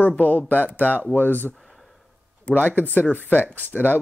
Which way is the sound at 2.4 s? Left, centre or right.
Left.